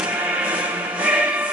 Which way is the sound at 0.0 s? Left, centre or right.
Right.